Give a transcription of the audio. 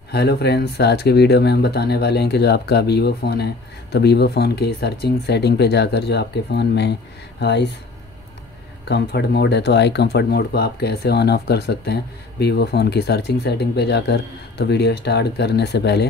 Hello friends, आज के video में हम बताने वाले हैं कि जो आपका वीवो फ़ोन है तो वीवो फ़ोन की सर्चिंग सेटिंग पे जाकर जो आपके फ़ोन में आई कंफर्ट मोड है तो eye comfort mode को आप कैसे ऑन ऑफ कर सकते हैं वीवो फ़ोन की सर्चिंग सेटिंग पे जाकर। तो वीडियो स्टार्ट करने से पहले।